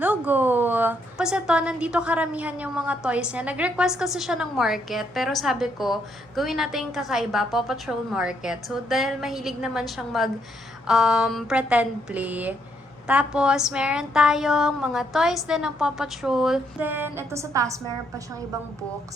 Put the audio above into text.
Logo. Tapos ito, nandito karamihan yung mga toys niya. Nag-request kasi siya ng market, pero sabi ko, gawin natin yung kakaiba, Paw Patrol Market. So, dahil mahilig naman siyang mag pretend play. Tapos, meron tayong mga toys din ng Paw Patrol. Then, ito sa taas, meron pa siyang ibang books.